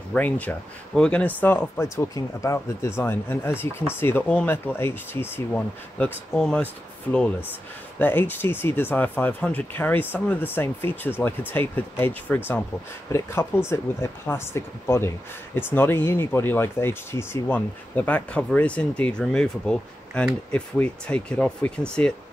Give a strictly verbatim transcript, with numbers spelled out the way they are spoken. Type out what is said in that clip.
Ranger? Well, we're gonna start off by talking about the design, and as you can see, the all-metal H T C One looks almost flawless. The H T C Desire five hundred carries some of the same features, like a tapered edge, for example, but it couples it with a plastic body. It's not a unibody like the H T C One. The back cover is indeed removable, and if we take it off, we can see it